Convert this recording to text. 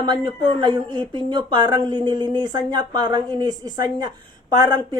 Nyo po na yung ipin nyo parang linilinisan niya, parang inis-isan niya, parang